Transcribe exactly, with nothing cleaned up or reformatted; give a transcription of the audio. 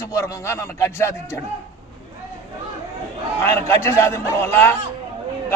పూర్వకంగా నన్ను కక్ష సాధించాడు. ఆయన కక్ష సాధింపుల వల్ల.